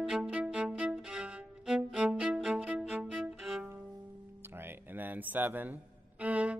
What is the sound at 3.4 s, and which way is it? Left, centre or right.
Music, centre.